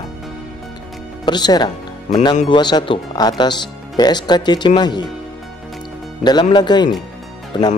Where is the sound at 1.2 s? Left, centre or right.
Centre.